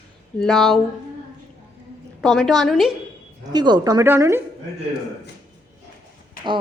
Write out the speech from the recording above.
লাউ, টমেটো আনুনি? কি গো, টমেটো আনুনি?